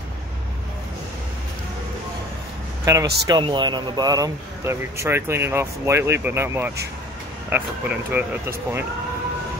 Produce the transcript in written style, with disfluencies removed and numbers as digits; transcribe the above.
Kind of a scum line on the bottom that we try cleaning off lightly, but not much effort put into it at this point.